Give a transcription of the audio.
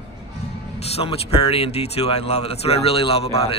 So much parity in D2. I love it. That's what I really love about it.